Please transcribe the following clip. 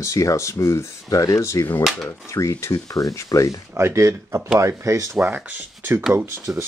See how smooth that is, even with a 3 tooth per inch blade. I did apply paste wax, 2 coats to the